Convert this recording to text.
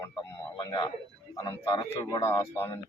ఉండటం మూలంగా మనం తరచూ కూడా ఆ స్వామిని.